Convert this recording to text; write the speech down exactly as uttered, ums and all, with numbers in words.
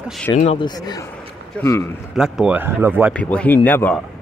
Question. I'll just, hmm, black boy love white people. He never.